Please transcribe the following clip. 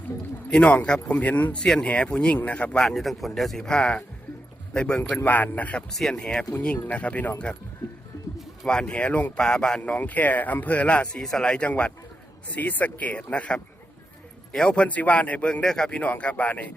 พี่น้องครับผมเห็นเสี้ยนแหผู้ยิ่งนะครับวานอยู่ตั้งผลเดี๋ยวสีผ้า ไปเบิงเพิ่นวานนะครับเสี้ยนแหผู้ยิ่งนะครับ พี่น้องครับ วานแหลงป่าบ้านหนองแค่อำเภอราศีสไลยจังหวัดศรีสะเกษนะครับ เดี๋ยวเพิ่นสิวานให้เบิงเด้อครับ พี่น้องครับบานนี้